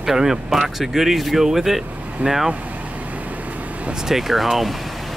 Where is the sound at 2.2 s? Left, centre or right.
Centre.